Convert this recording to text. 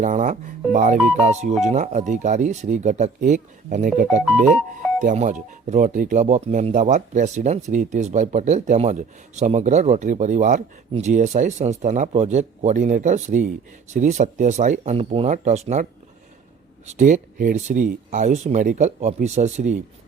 રાણા, બાળ વિકાસ યોજના અધિકારી શ્રી ઘટક 1 અને ઘટક 2 તેમજ rotary club of Mehmedabad president Shri Hiteshbhai Patel તેમજ સમગ્ર રોટરી પરિવાર, જીએસઆઈ સંસ્થાના પ્રોજેક્ટ કોર્ડિનેટર શ્રી, શ્રી સત્યસાઈ અન્નપૂર્ણા ટ્રસ્ટના સ્ટેટ હેડ શ્રી, આયુષ મેડિકલ ઓફિસર શ્રી.